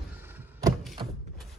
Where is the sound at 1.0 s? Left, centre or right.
Centre.